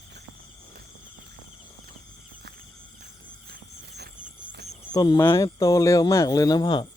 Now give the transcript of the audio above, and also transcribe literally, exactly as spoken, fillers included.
ต้นไม้โตเร็วมากเลยนะพ่อ